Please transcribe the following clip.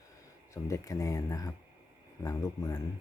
สมเด็จคะแนนนะครับ หลังรูปเหมือน